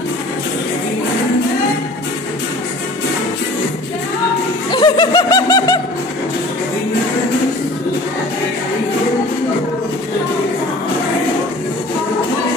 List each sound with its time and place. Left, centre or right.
4.6 s snicker: centre